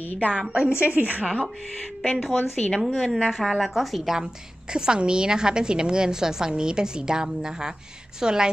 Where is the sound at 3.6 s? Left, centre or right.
Centre.